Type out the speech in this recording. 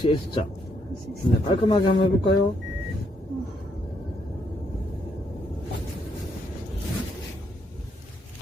S자. 네, 깔끔하게 한번 해볼까요?